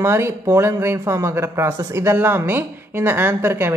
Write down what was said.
மாதிரி pollen grain form ஆகிற process, இதெல்லாமே இந்த ஆந்தர்.